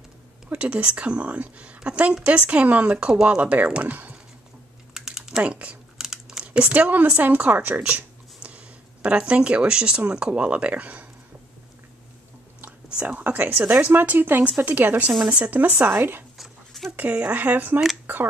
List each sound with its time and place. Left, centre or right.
0.5 s a woman's voice: right
4.9 s typing: centre
5.4 s speech: right
5.9 s crumpling: centre
6.4 s speech: right
13.0 s speech: right
16.3 s dog: centre
16.9 s speech: right
18.0 s a sound: right